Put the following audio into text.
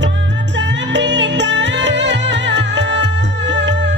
माता पिता।